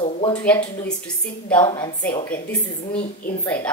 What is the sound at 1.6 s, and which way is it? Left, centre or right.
Speech, centre.